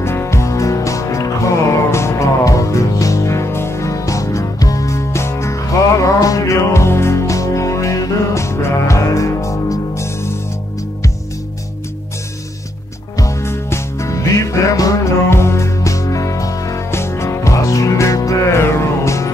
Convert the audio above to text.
And call on August, call on your inner pride. Leave them alone, postulate their own.